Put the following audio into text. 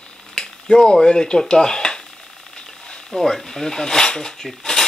Joo, eli noin, otetaan tosta sitten.